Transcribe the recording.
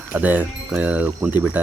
ಅದೇ ಕುಂತಿ ಬೆಟ್ಟ.